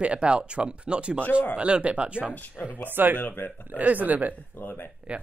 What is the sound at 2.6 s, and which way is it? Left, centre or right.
Speech, left.